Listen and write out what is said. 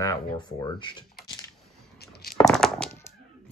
That Warforged.